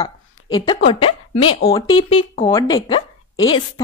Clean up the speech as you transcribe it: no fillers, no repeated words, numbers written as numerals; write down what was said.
එතකොට මේ OTP code එක ඒ